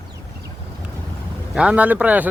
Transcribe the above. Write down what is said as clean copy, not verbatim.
ഞാൻ എന്നാലും പ്രേക്ഷ.